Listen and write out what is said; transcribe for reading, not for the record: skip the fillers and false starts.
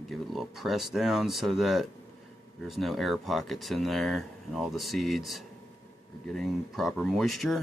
Give it a little press down so that there's no air pockets in there and all the seeds are getting proper moisture.